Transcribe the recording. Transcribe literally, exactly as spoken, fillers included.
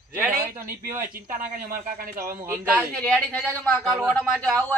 Ready? હવે તો નહીં પીવાય, ચિંતા ના કરજો મારા કાકાની તો હવે હું સમજાઈ ઈ કાલથી રેડી થઈ જાજો, મારે કાલ ઓટો મારજો આવું.